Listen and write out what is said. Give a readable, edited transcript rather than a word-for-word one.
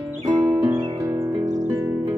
(no speech)